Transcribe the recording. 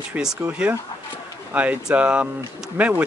Preschool here. I met with